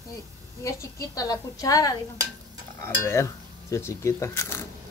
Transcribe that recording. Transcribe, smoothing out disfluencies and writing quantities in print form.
Y es chiquita la cuchara, dijo. A ver, si es chiquita.